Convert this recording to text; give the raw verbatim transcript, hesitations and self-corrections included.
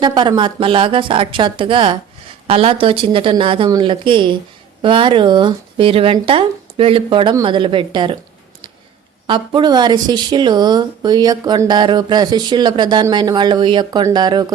పరమాత్మలాగా సాక్షాత్తుగా అలా తోచిందట నాథమునులకి. వారు వీరి వెంట వెళ్ళిపోవడం మొదలుపెట్టారు. అప్పుడు వారి శిష్యులు ఉయ్యకొండారు, శిష్యుల్లో ప్రధానమైన వాళ్ళు ఉయ్యకొండారు.